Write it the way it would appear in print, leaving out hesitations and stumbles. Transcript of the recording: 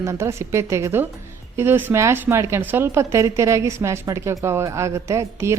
ನಂತರ ಸಿಪ್ಪೆ ತೆಗೆದು ಇದು ಸ್ಮ್ಯಾಶ್ ಮಾಡ್ಕೊಂಡು ಸ್ವಲ್ಪ ತೆರಿ ತೆರಿಯಾಗಿ ಸ್ಮ್ಯಾಶ್ ಮಾಡ್ಕೋಕೆ ಆಗುತ್ತೆ. ತೀರಾ.